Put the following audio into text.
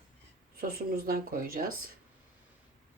Sosumuzdan koyacağız.